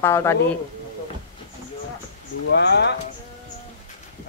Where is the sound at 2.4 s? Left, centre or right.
Left.